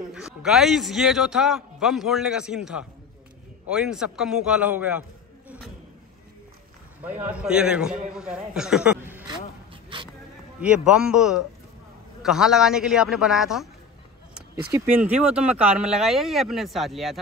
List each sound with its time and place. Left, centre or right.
0.1 s speech: centre
7.0 s a man's voice: centre
9.9 s a sound: centre
10.6 s speech: centre